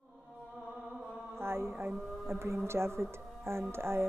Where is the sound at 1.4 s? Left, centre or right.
Right.